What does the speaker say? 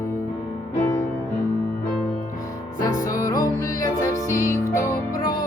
Засоромляться всі, хто.